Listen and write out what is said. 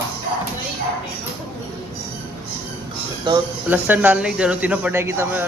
तो लहसुन डालने की जरूरत ही ना पड़ेगी तो मैं।